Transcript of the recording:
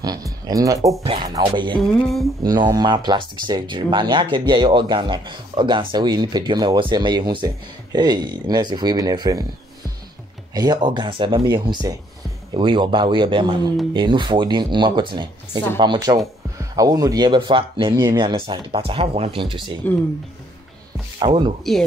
Ɛno wopɛ a na wobɛyɛ normal plastic surgery. Ba nea aka bi a ɛyɛ organ na organ sɛ woyɛ nipadua mu a ɛwɔ sɛ ɛma yɛhu sɛ, hey, nursefoɔ yi bi na ɛfrɛ me. Ɛyɛ organs a ɛbɛma yɛhu sɛ wei yɛ ɔbaa, wei yɛ bɛrima no, ɛyɛ nufoɔ di mu akotene. Nti mpamokyɛw, awo no deɛ yɛbɛfa na emiamia ne side, but I have one thing to say. Awo no.